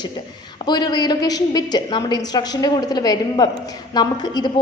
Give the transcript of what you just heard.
അപ്പോൾ ഒരു relocation bit നമ്മുടെ ഇൻസ്ട്രക്ഷന്റെ കൂട്ടത്തിൽ വരുമ്പം നമുക്ക്.